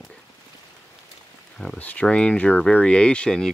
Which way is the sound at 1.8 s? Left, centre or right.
Left.